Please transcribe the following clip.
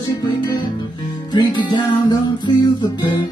Wake up, drink it down, don't feel the pain.